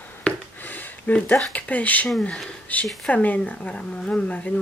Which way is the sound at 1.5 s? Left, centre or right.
Left.